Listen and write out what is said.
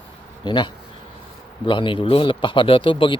Ni nah. Beloh ni dulu, lepah pado tu bagi